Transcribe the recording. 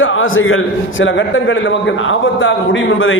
ஆசைகள் சில கட்டங்களில் நமக்கு ஆபத்தாக முடியும் என்பதை.